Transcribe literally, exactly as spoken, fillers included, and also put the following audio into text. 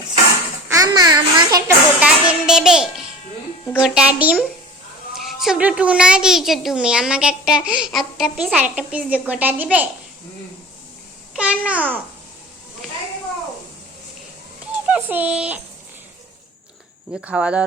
আমা, আমাকে একটা গোটা ডিম দেবে? গোটা ডিম সব টুনা দিয়েছো তুমি আমাকে। একটা একটা পিস আর একটা পিস গোটা দিবে কেন? ঠিক আছে। যে খাওয়া দাওয়া।